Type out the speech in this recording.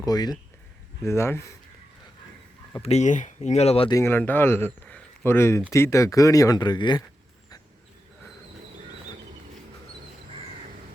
கோயில் இதுதான். அப்படியே இங்கே பார்த்தீங்களென்றால் ஒரு தீர்த்த கேணி ஒன்று இருக்குது.